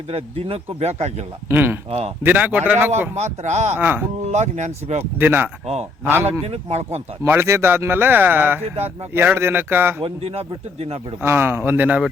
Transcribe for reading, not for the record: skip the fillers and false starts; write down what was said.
ಇದ್ರೆ ದಿನಕ್ಕೂ ಬೇಕಾಗಿಲ್ಲ. ದಿನ ಕೊಟ್ರೆ ಅವಾಗ ಮಾತ್ರ ಫುಲ್ಲಾಗಿ ನೆನ್ಸ್ಬೇಕು. ದಿನ. 4 ದಿನಕ್ಕೆ ಮಾಡ್ಕೊಂತ. ಮೊಳತಿದ್ದಾದ್ಮೇಲೆ 2 ದಿನಕ್ಕ. ಒಂದ್ ದಿನ ಬಿಟ್ಟು ದಿನ ಬಿಡ್ಬೇಕು. ಒಂದ್ ದಿನ ಬಿಟ್ಟು.